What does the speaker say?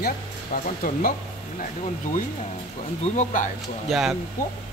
Nhất và con chồn mốc với lại cái con dúi, con dúi mốc đại của Trung Quốc.